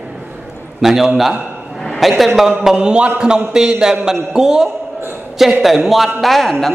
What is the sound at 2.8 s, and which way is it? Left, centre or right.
A man's voice, right.